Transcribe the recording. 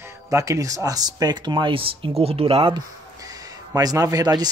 Dá aquele aspecto mais engordurado. Mas na verdade esse